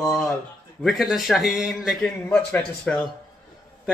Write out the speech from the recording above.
Ball. Wicketless Shaheen, looking much better spell.